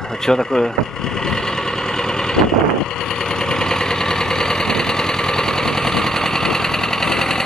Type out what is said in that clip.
Что такое?